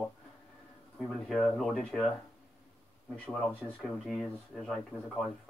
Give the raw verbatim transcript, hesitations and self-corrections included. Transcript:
We will here load it here, make sure obviously the security is, is right with the coil.